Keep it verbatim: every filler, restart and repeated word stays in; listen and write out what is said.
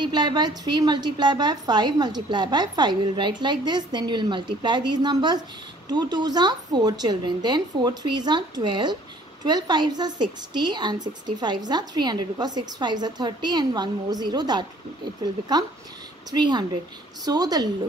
Multiply by three multiply by five multiply by five. You will write like this. Then you will multiply these numbers. two twos are four children. Then four threes are twelve. twelve fives are sixty and sixty fives are three hundred, because six fives are thirty and one more zero, that it will become three hundred. So the